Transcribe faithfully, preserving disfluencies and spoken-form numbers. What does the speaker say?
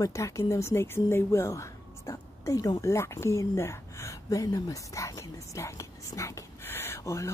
Attacking them snakes and they will stop. They don't lack in the venomous stacking, the slacking, the snacking all.